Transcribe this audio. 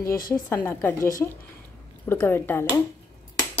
చేసి సన్నగా కట్ చేసి ఉడకబెట్టాలి.